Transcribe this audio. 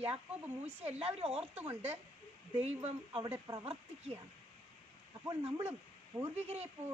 യാക്കോബ്, മൂശ എല്ലാവരും ഓർത്തുകൊണ്ട് ദൈവം അവിടെ പ്രവർത്തിക്കുകയാണ്. അപ്പോൾ നമ്മളും പൂർവികരെ.